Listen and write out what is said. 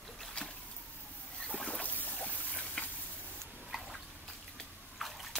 (no speech)